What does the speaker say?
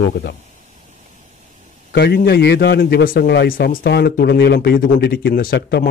സ്വാഗതം. കഴിഞ്ഞ ഏതാനും ദിവസങ്ങളായി സംസ്ഥാനത്തുടനീളം പെയ്തുകൊണ്ടിരിക്കുന്ന ശക്തമായ